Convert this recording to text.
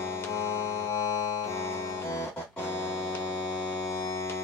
(no speech)